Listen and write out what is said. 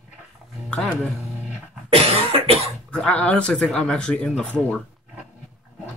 Kinda. I honestly think I'm actually in the floor.